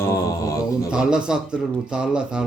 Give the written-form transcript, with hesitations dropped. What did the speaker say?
Oğlum tarla sattırır bu, tarla tarla.